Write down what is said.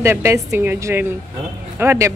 The best in your journey. Huh? All the